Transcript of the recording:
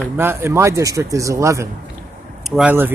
In my district is 11, where I live.